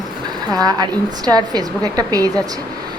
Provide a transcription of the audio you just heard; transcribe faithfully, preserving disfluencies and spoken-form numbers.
আর Insta আর Facebook একটা page আছে।